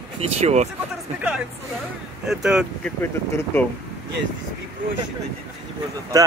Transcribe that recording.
Ничего. Все куда-то разбегаются, да? Это какой-то дурдом. Не, с детьми проще, до детей не можно. Да.